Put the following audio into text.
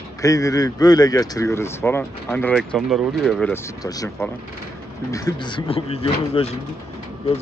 Peyniri böyle getiriyoruz falan. Hani reklamlar oluyor ya böyle süt taşın falan. Bizim bu videomuz da şimdi biraz.